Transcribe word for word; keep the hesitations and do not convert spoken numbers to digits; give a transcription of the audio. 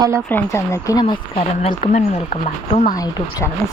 Hello friends, అందరికీ నమస్కారం. Welcome and welcome back to my YouTube channel.